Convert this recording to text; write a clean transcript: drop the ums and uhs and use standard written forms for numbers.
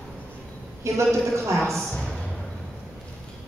He looked at the class.